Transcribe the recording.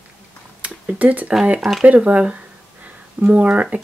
Did a bit of a more